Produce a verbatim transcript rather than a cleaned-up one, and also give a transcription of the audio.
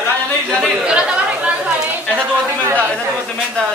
Yo la estaba arreglando a ella. Esa es tu vestimenta, esa es tu vestimenta.